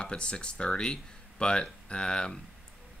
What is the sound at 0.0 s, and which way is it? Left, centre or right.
Speech, left.